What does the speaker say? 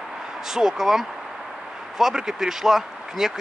Сокова фабрика перешла к некой